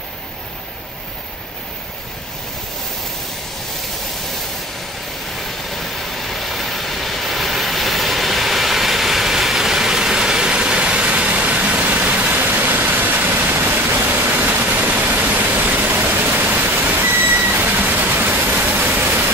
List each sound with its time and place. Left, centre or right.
6.1 s vehicle: centre; by 15.8 s right
16.0 s a sound: right
16.8 s vehicle: right